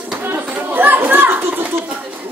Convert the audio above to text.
Тут.